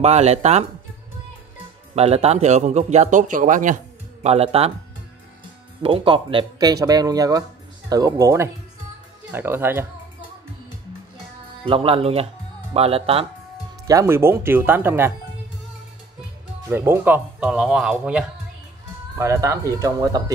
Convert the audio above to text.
308. 308 thì ở phân khúc giá tốt cho các bác nha. 308. Bốn con đẹp ken xà beng luôn nha các bác. Từ ốp gỗ này. Đây các bác thấy nha. Long lanh luôn nha. 308. Giá 14.800.000. Về 4 con toàn là hoa hậu không nha. 308 thì trong tầm tiền.